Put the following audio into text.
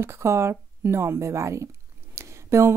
Carb نام ببریم. به.